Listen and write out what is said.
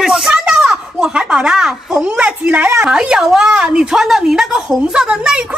我看到了，我还把它缝了起来啊。还有啊，你穿的你那个红色的内裤。